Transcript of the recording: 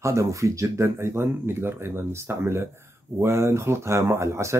هذا مفيد جدا أيضا، نقدر أيضا نستعمله ونخلطها مع العسل.